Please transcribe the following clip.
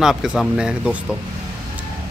आपके सामने है दोस्तों।